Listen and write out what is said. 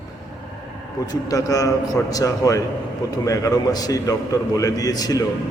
প্রচুর টাকা খরচা হয়। প্রথম 11 মাসেই ডক্টর বলে দিয়েছিল।